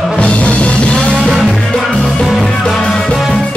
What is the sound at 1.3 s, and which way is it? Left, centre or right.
Music, centre.